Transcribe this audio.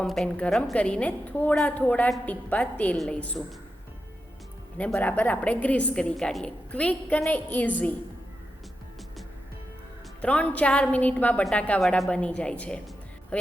Pen ગરમ કરીને થોડા થોડા ટીપા તેલ લઈશું ને બરાબર આપણે ગ્રીસ કરી કાઢીએ. ક્વિક અને ઇઝી, 3-4 મિનિટમાં બટાકાવડા બની જાય છે. હવે.